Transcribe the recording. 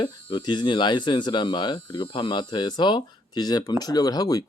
요 디즈니 라이센스란 말, 그리고 팝마트에서 디즈니 제품 출력을 하고 있고.